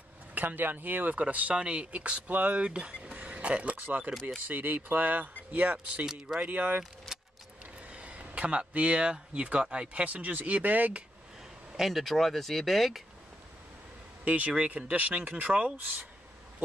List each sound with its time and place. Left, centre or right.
0.3 s speech: right
1.5 s speech: right
3.7 s speech: right
6.0 s speech: centre
6.4 s speech: right
7.1 s keys jangling: centre
7.8 s speech: right
11.7 s speech: centre
14.2 s speech: right
15.8 s speech: right